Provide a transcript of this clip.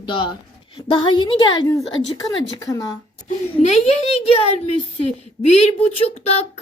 Daha yeni geldiniz acıkan acıkana. Ne yeni gelmesi? 1,5 dakika.